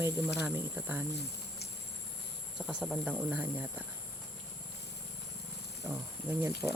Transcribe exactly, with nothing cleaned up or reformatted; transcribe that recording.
Medyo maraming itatanim. Tsaka sa bandang unahan yata. Oh, ganyan po.